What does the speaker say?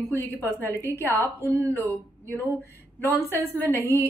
रिंकू जी की पर्सनैलिटी कि आप उन नॉनसेंस में नहीं।